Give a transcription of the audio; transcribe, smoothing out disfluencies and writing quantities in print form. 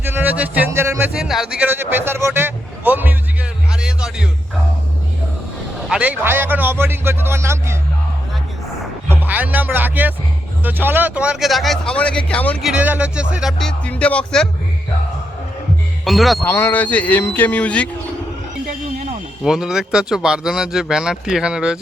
জন্য রয়েছে স্ট্রেঞ্জারের মেশিন, আর দিকে রয়েছে প্রেসার বোর্ডে হোম মিউজিকের আর এস অডিও। আর এই ভাই এখন অপারেটিং করছে। তোমার নাম কি? তো ভাইয়ের নাম রাকেশ। তো চলো তোমাদেরকে দেখাই সামনে গিয়ে কেমন কি রেজাল্ট হচ্ছে সেটআপটি তিনটে বক্সের। বন্ধুরা, সামনে রয়েছে MK music. বন্ধুরা, দেখতে পাচ্ছ বারদনার যে ব্যানারটি এখানে রয়েছে।